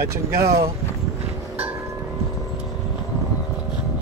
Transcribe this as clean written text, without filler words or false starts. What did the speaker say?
Touch and go.